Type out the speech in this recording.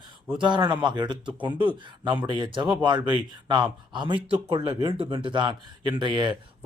உதாரணமாக எடுத்துக்கொண்டு நம்முடைய ஜெப வாழ்வை நாம் அமைத்து கொள்ள வேண்டும் என்றுதான் இன்றைய.